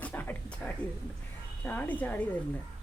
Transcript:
ചാടി ചാടി വരുന്നുണ്ട്, ചാടി ചാടി വരുന്നുണ്ട്.